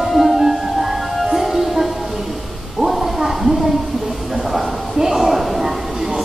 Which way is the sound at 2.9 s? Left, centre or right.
Centre.